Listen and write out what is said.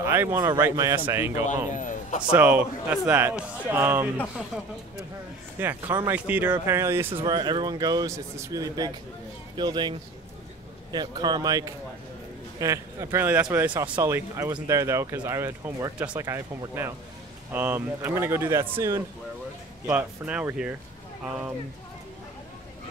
I want to write my essay and go home. So that's that. Yeah, Carmike Theater, apparently this is where everyone goes. It's this really big building. Yep, Carmike. Apparently that's where they saw Sully. I wasn't there though because I had homework, just like I have homework now. I'm gonna go do that soon, but for now we're here.